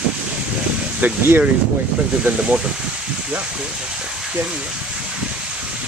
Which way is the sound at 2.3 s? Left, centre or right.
Right.